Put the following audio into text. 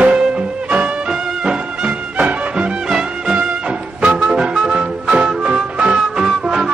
(no speech)